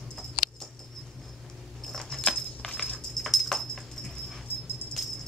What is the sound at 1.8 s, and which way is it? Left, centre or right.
Keys jangling, centre.